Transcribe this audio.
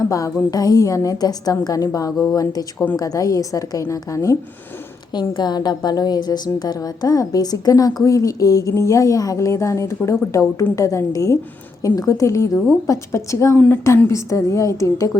బాగుంటాయి అనే తెస్తాం కానీ బాగోవు అని తెచ్చుకోము కదా ఏ సరుకైనా కానీ. ఇంకా డబ్బాలో వేసేసిన తర్వాత బేసిక్గా నాకు ఇవి ఏగినయా ఏగలేదా అనేది కూడా ఒక డౌట్ ఉంటుందండి. ఎందుకో తెలీదు, పచ్చి పచ్చిగా ఉన్నట్టు అనిపిస్తుంది. అవి తింటే.